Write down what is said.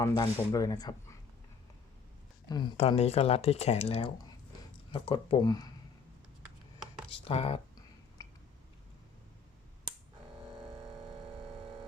ความดันผมเลยนะครับ ตอนนี้ก็รัดที่แขนแล้ว แล้วกดปุ่ม start.